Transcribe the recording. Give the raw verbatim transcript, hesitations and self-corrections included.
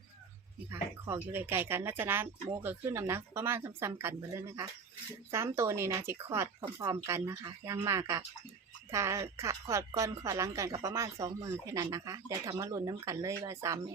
นี่ค่ะของอยู่ไกลๆกันลักษณะหมูก็คือน้ำหนักประมาณซ้ำๆกันหมดเลยนะคะ สามตัวนี้นะจะคลอดพร้อมๆกันนะคะอย่างมากอะ ถ้าคลอดก่อนคลอดหลังกันก็ประมาณสองมือแค่นั้นนะคะเดี๋ยวทำมาลุ้นน้ำกันเลยว่าสามแม่